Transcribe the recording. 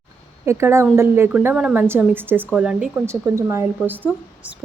ఎక్కడ ఉండలు లేకుండా మనం మంచిగా మిక్స్ చేసుకోవాలండి. కొంచెం కొంచెం ఆయిల్ పోస్తూ.